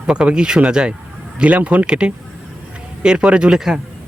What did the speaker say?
বকাবকি শোনা যায়। দিলাম ফোন কেটে। এরপরে জুলেখা।